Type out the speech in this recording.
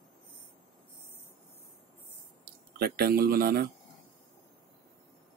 Rectangle बनाना।